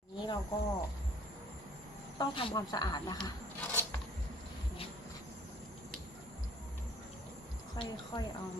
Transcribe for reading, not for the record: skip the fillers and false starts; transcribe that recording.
นี้เราก็ ต้องทำความสะอาดนะคะ ค่อยๆเอา